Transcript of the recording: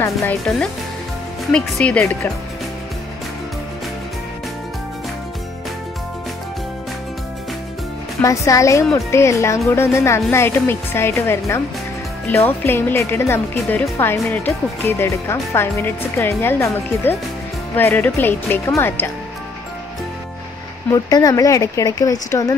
നന്നായിട്ടൊന്ന് മിക്സ് ചെയ്തെടുക്കണം. മസാലയും മുട്ടയും എല്ലാം കൂടെ ഒന്ന് നന്നായിട്ട് മിക്സായിട്ട് വരണം. ലോ ഫ്ലെയിമിലിട്ടിട്ട് നമുക്കിതൊരു 5 മിനിറ്റ് കുക്ക് ചെയ്തെടുക്കാം. 5 മിനിറ്റ്സ് കഴിഞ്ഞാൽ നമുക്കിത് വേറൊരു പ്ലേറ്റിലേക്ക് മാറ്റാം. മുട്ട നമ്മൾ ഇടയ്ക്കിടയ്ക്ക് വെച്ചിട്ടൊന്ന്